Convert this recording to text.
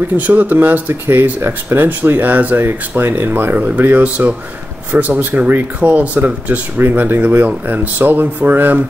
We can show that the mass decays exponentially, as I explained in my earlier videos. So first I'm just going to recall, instead of just reinventing the wheel and solving for m.